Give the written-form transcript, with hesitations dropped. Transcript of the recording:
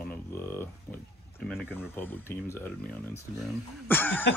One of the Dominican Republic teams added me on Instagram.